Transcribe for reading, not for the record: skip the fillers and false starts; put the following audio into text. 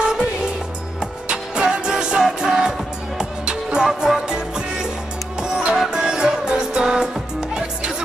Plein de chagrin, la voix qui prie pour un meilleur destin. Excusez.